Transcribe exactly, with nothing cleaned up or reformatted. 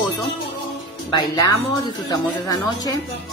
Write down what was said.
Bailamos, disfrutamos esa noche.